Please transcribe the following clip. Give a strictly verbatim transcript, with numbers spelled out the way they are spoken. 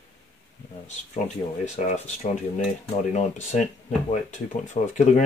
Uh, strontium, or S R for strontium there, ninety-nine percent, net weight two point five kilograms.